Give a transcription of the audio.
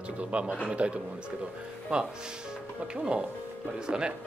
ちょっとまとめたいと思うんですけど、まあ、今日のあれですかね。